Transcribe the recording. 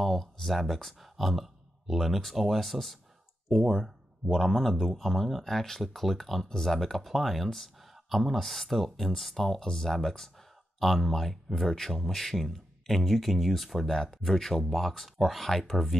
Zabbix on Linux OSs, or what I'm gonna do, I'm gonna actually click on Zabbix Appliance. I'm gonna still install a Zabbix on my virtual machine. And you can use for that VirtualBox or Hyper-V.